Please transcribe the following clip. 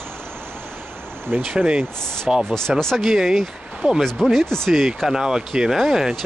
Bem diferentes. Ó, você é nossa guia, hein? Pô, mas bonito esse canal aqui, né? A gente